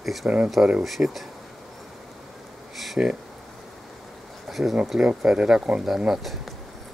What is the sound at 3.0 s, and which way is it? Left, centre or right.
Speech, right.